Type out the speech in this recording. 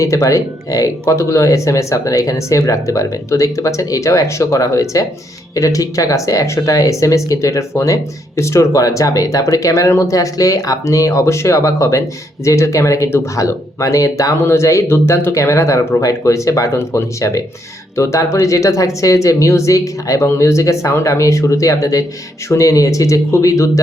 নিতে পারে কতগুলো SMS আপনারা এখানে সেভ রাখতে পারবেন। তো দেখতে পাচ্ছেন এটাও 100 করা হয়েছে, এটা ঠিকঠাক আছে, 100টা SMS কিন্তু এটার ফোনে স্টোর করা যাবে। তারপরে ক্যামেরার মধ্যে আসলে আপনি অবশ্যই অবাক হবেন যে এটার ক্যামেরা কিন্তু ভালো, মানে দাম অনুযায়ী দুর্দান্ত ক্যামেরা তারা প্রোভাইড করেছে বাটন ফোন হিসাবে। তো তারপরে যেটা থাকছে যে মিউজিক, এবং মিউজিকের সাউন্ড আমি শুরুতেই আপনাদের শুনিয়ে নিয়েছি যে খুবই দুর্দান্ত।